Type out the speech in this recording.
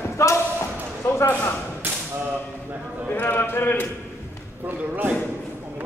Stop! Jsou záznam. Vyhrává červený. From the right.